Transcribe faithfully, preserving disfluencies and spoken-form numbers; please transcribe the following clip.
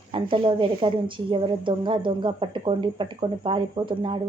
అంతలో వెనుక నుంచి ఎవరో దొంగ దొంగ పట్టుకోండి పట్టుకోండి పారిపోతున్నాడు.